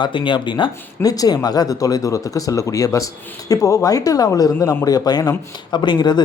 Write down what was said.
பார்த்தீங்க அப்படின்னா நிச்சயமாக அது தொலைதூரத்துக்கு செல்லக்கூடிய பஸ். இப்போது வைட்டிலாவிலிருந்து நம்முடைய பயணம் அப்படிங்கிறது.